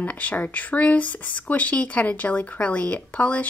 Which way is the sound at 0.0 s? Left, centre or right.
Left.